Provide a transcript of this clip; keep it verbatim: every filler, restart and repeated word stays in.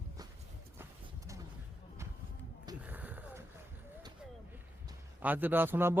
아들아, 손 한번.